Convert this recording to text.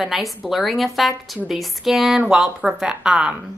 A nice blurring effect to the skin while